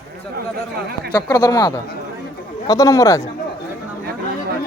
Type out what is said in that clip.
চক্রধর মাহাতো। কত নম্বর আছে?